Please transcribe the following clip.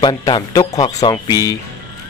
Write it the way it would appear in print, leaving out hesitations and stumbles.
ပၼ်တၢမ်ႇတူၵ်းၶွၵ်ႈ 2 ပီ။